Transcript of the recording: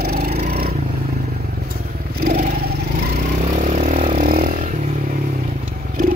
(no speech)